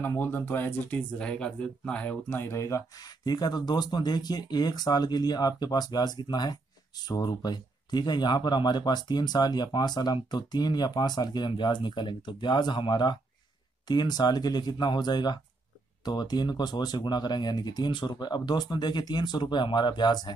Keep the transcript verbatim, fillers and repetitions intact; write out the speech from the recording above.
मूलधन तो as it is रहेगा, जितना है उतना ही रहेगा, ठीक है। तो दोस्तों देखिए एक साल के लिए आपके पास ब्याज कितना है, सौ रुपये, ठीक है। यहाँ पर हमारे पास तीन साल या पाँच साल, हम तो तीन या पाँच साल के लिए हम ब्याज निकालेंगे। तो ब्याज हमारा तीन साल के लिए कितना हो जाएगा, तो तीन को सौ से गुणा करेंगे यानी कि तीन सौ रुपये। अब दोस्तों देखिए तीन सौ रुपये हमारा ब्याज है।